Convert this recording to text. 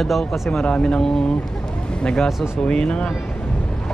Daw kasi marami nang nagastos, uwi na nga.